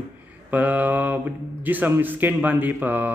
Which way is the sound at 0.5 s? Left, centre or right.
Right.